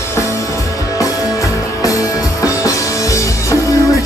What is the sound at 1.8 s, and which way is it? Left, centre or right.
Music, left.